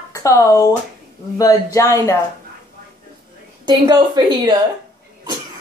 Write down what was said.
Taco vagina. Dingo fajita.